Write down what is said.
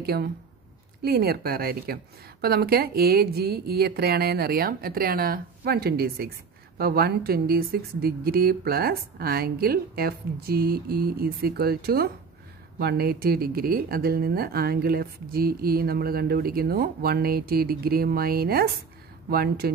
Linear pair ആയിരിക്കും. അപ്പോൾ നമുക്ക് AGE എത്രയാണെന്നറിയാം. എത്രയാണ്? 126. അപ്പോൾ 126 degree plus angle FGE is equal to 180 degree. അതിൽ നിന്ന് ആംഗിൾ FGE നമ്മൾ കണ്ടുപിടിക്കുന്നു. 180 degree minus 120.